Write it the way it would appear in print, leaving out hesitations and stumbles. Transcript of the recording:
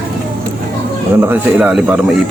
Maganda kasi sa ilalim para maipit.